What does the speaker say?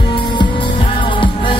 Now and